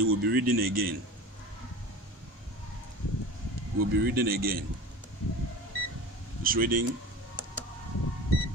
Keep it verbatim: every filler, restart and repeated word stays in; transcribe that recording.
We'll be reading again. We'll be reading again. It's reading.